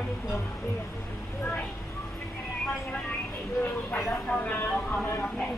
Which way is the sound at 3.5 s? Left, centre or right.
Left.